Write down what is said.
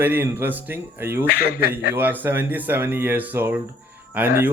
Very interesting. You said you are 77 years old and you